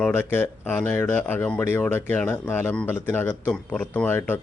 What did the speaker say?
ആനയുടെ അകമ്പടിയോടൊക്കെയാണ് നാലമ്പലത്തിനകത്തും പുറത്തുമായിട്ടൊക്കെ.